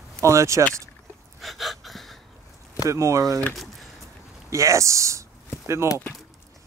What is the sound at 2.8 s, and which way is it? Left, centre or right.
Speech, right.